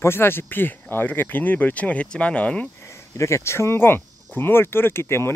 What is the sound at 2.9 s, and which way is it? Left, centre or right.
Speech, left.